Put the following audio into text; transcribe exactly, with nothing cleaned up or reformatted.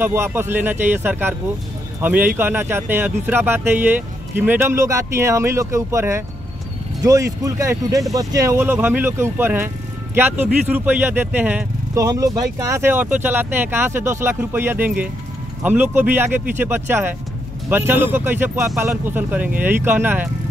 सब वापस लेना चाहिए सरकार को, हम यही कहना चाहते हैं। दूसरा बात है ये कि मैडम लोग आती हैं, हम ही लोग के ऊपर है, जो स्कूल का स्टूडेंट बच्चे हैं वो लोग हम ही लोग के ऊपर हैं। क्या तो बीस रुपया देते हैं तो हम लोग भाई कहाँ से ऑटो चलाते हैं, कहाँ से दस लाख रुपया देंगे? हम लोग को भी आगे पीछे बच्चा है, बच्चा लोग को कैसे पालन पोषण करेंगे, यही कहना है।